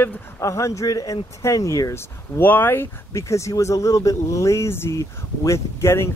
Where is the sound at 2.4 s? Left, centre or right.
Left.